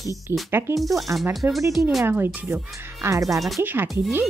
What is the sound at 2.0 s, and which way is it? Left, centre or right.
Speech, right.